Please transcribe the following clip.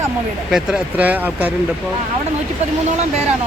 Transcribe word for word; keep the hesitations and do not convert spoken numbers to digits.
അമ്മ വീട്. ഇപ്പം എത്ര എത്ര ആൾക്കാരുണ്ട് ഇപ്പോൾ? ആ, അവിടെ നൂറ്റി പതിമൂന്നോളം പേരാണ്.